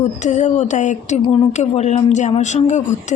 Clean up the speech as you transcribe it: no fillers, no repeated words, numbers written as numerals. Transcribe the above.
ঘুরতে যাব, তাই একটি বনুকে বললাম যে আমার সঙ্গে ঘুরতে।